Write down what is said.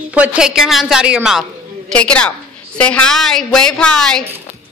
Take your hands out of your mouth. Take it out. Say hi. Wave hi.